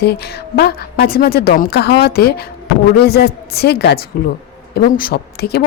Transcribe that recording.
বা মাঝে মাঝে দমকা হাওয়াতে পড়ে যাচ্ছে গাছগুলো। এবং সব থেকে।